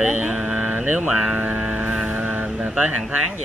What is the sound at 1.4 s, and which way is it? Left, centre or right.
Vehicle, centre.